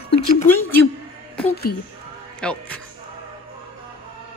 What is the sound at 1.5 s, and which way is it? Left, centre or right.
Speech, left.